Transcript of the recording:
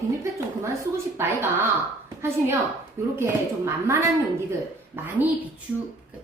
비닐팩 좀 그만 쓰고 싶다 아이가 하시면 이렇게 좀 만만한 용기들 많이.